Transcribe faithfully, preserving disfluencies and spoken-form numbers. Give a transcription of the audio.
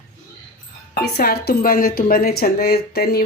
ಈ ಸಾರು ತುಂಬ ಅಂದರೆ ತುಂಬಾ ಚೆಂದ ಇರುತ್ತೆ. ನೀವು.